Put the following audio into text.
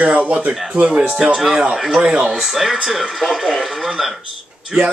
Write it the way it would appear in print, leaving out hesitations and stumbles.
Out what the clue is to help me out. Rails. Layer 2. Okay. 4 letters. Yeah,